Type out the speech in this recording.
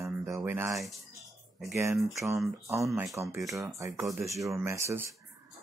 And when I again turned on my computer, I got this error message.